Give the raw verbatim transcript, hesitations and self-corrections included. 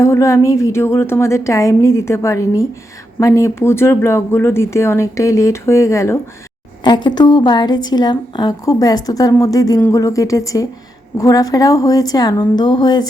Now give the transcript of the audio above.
হলো আমি ভিডিওগুলো তোমাদের টাইমলি দিতে পারিনি, মানে পুজোর ব্লগগুলো দিতে অনেকটাই লেট হয়ে গেল। একে তো বাইরে ছিলাম, খুব ব্যস্ততার মধ্যে দিনগুলো কেটেছে, ঘোরাফেরাও হয়েছে, আনন্দও হয়েছে।